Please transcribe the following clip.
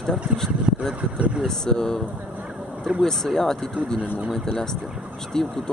Artiștii cred că trebuie să ia atitudine în momentele astea. Știu cu